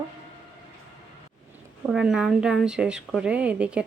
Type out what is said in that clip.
ওরা নাম টাম শেষ করে এদিকে।